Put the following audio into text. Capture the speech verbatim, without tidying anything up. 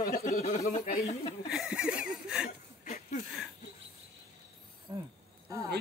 Ano mo kainin? Mm.